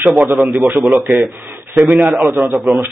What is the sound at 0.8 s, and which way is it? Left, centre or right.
A man's voice, right.